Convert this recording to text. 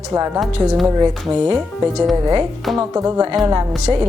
Açılardan çözümler üretmeyi becererek bu noktada da en önemli şey.